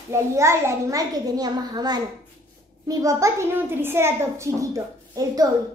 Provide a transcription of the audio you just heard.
La ligaba al animal que tenía más a mano. Mi papá tenía un triceratops chiquito, el Toby.